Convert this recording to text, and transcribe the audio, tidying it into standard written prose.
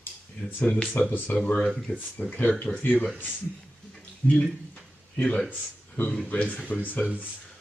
It's in this episode where I think it's the character Helix, who basically says,